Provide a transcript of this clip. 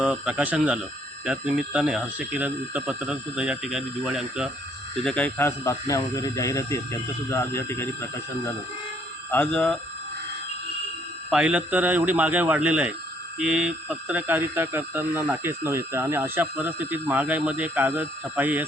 प्रकाशन झालं. त्याच निमित्ताने हर्षकिरण वृत्तपत्रांसुद्धा या ठिकाणी दिवाळी अंक, त्याच्या काही खास बातम्या वगैरे जाहिराती आहेत, त्यांचंसुद्धा आज या ठिकाणी प्रकाशन झालं. आज पाहिलं तर एवढी महागाई वाढलेली आहे की पत्रकारिता करताना नाकेच नऊ येतं आणि अशा परिस्थितीत महागाईमध्ये कागद छपाई हे.